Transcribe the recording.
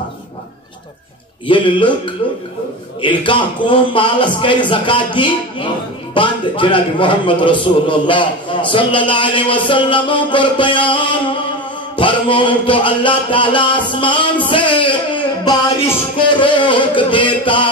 ییٚلہِ کانٛہہ قوم مالس کرِ زکوٰۃ دِنۍ بند، جناب محمد رسول اللہ صلی اللہ علیہ وسلم کوٚر بیان، فرموو تو اللہ تعالیٰ آسمان سے بارش کو روک دیتا۔